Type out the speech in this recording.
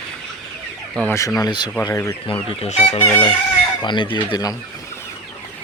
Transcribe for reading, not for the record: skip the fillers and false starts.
তো আমার সোনালি super hybrid মুরগিকে সকালবেলায় পানি দিয়ে দিলাম।